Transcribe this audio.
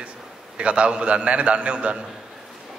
ඒ කතාව උඹ දන්නේ නැහනේ, දන්නේ උන් දන්නවා.